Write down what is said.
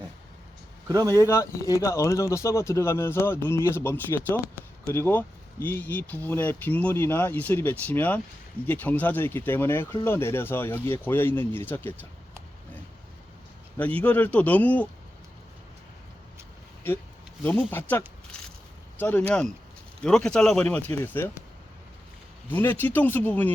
그러면 얘가 어느 정도 썩어 들어가면서 눈 위에서 멈추겠죠? 그리고 이 부분에 빗물이나 이슬이 맺히면 이게 경사져 있기 때문에 흘러내려서 여기에 고여 있는 일이 적겠죠. 예. 그러니까 이거를 또 너무 바짝 자르면, 이렇게 잘라버리면 어떻게 되겠어요? 눈의 뒤통수 부분이.